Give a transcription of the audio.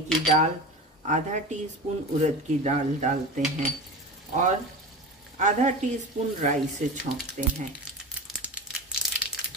की दाल, आधा टीस्पून उड़द की दाल डालते हैं और आधा टीस्पून राई से छौंकते हैं।